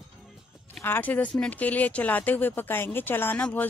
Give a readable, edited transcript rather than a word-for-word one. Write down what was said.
8 से 10 मिनट के लिए चलाते हुए पकाएंगे। चलाना बहुत